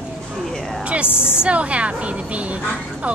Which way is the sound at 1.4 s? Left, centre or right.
Right.